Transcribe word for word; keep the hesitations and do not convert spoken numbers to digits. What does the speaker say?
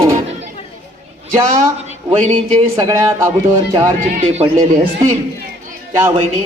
ज्या वहिनींचे सगळ्यात अगोदर चार चिमटे पडलेले असतील त्या वहिनी.